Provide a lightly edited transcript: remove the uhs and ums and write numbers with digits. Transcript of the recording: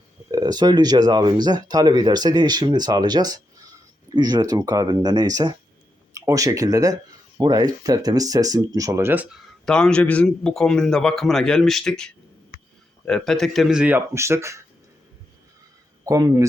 Söyleyeceğiz abimize. Talep ederse değişimini sağlayacağız. Ücreti mukabilinde neyse. O şekilde de burayı tertemiz teslim etmiş olacağız. Daha önce bizim bu kombinin de bakımına gelmiştik. Petek temizliği yapmıştık. Kombimiz.